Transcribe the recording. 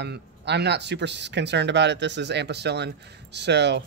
I'm not super concerned about it. This is ampicillin, so